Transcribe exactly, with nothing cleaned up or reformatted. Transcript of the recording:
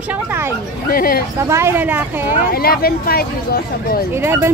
Showtime. Babae, lalaki. eleven five negotiable. eleven.